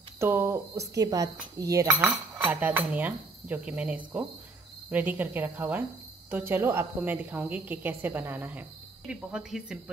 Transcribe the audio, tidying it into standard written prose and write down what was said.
तो उसके बाद ये रहा काटा धनिया, जो कि मैंने इसको रेडी करके रखा हुआ है। तो चलो आपको मैं दिखाऊंगी कि कैसे बनाना है। भी बहुत ही सिंपल।